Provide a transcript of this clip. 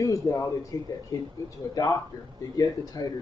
Do is now they take that kid to a doctor, they get the titer.